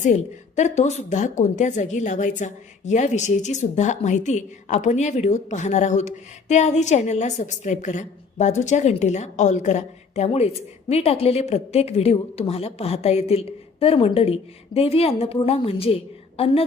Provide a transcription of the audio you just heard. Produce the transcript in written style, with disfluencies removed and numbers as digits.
असेल तर तो सुद्धा कोणत्या जागी लावायचा याविषयीची सुद्धा माहिती आपण या व्हिडिओत पाहणार आहोत. त्याआधी चॅनलला सबस्क्राईब करा, बाजूच्या घंटेला ऑल करा, त्यामुळेच मी टाकलेले प्रत्येक व्हिडिओ तुम्हाला पाहता येतील. तर मंडळी, देवी अन्नपूर्णा म्हणजे अन्न.